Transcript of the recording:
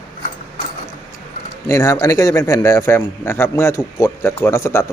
นี่นะครับ อันนี้ก็จะเป็นแผ่นไดอะแฟรมนะครับ เมื่อถูกกดจากตัว nut stud.